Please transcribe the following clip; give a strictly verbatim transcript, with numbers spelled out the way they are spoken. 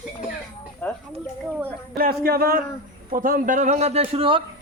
হ্যাঁ? তাহলে আজকে আবার প্রথম বেড়া ভাঙা দিয়ে শুরু হোক।